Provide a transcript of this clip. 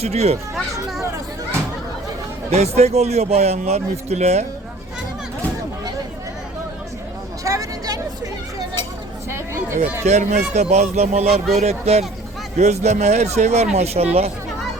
Pişiriyor. Destek oluyor bayanlar müftülüğe. Çevirince mi suyunu şöyle? Evet, kermeste bazlamalar, börekler, gözleme her şey var maşallah.